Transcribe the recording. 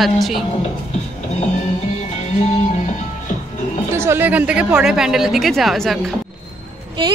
যাচ্ছি। তো চলো এখান থেকে পরে প্যান্ডেলের দিকে যাওয়া যাক। এই।